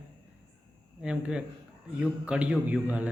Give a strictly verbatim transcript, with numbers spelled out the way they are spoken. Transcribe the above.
એમ કે યુગ કળિયુગ યુગ હાલે.